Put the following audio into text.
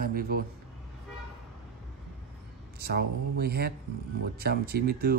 20V, 60 Hz, 194.